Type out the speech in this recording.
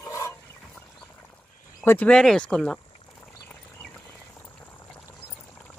కొత్తిమీర వేసుకుందాం.